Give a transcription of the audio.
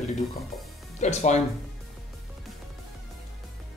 Did you come? That's fine.